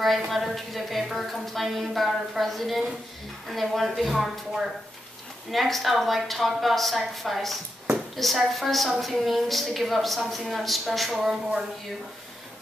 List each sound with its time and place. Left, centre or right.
0.3 s a woman's voice: centre